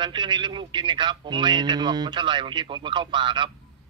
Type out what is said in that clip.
งินซื้อให้ลูกๆ กินนะครับ ผมไม่สะดวกเท่าไหร่ บางทีผมก็เข้าป่าครับ